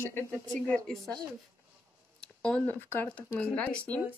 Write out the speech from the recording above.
Это Тигр Исаев. Он в картах, мы играли с ним.